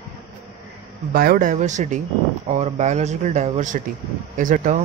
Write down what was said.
Biodiversity or biological diversity is a term.